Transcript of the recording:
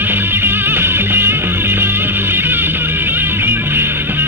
(no speech)